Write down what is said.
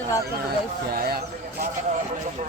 ಹಾಕೋದು guys.